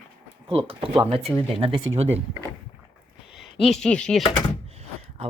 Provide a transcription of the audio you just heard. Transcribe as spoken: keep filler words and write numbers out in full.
Поклав на цілий день, на десять годин. Їж, їж, їж. А